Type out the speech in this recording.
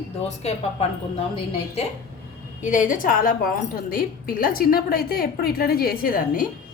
దోసకాయ పప్పు అనుకుందాం దీన్ని అయితే. ఇదైతే చాలా బాగుంటుంది. పిల్లలు చిన్నప్పుడు అయితే ఎప్పుడు ఇట్లనే చేసేదాన్ని.